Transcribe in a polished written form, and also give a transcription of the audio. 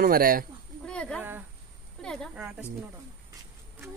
ಮರೆ. ಕುಡಿಯಾಕ? ಟೆಸ್ಟ್ ನೋಡುವ.